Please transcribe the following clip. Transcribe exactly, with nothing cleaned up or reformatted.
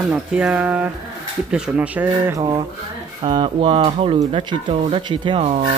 Nó thì tiếp theo số nó sẽ họ qua hậu lử đã chỉ cho đã chỉ theo.